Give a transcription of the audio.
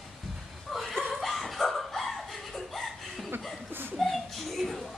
Thank you.